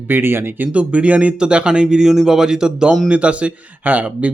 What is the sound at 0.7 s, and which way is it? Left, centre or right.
Speech, right.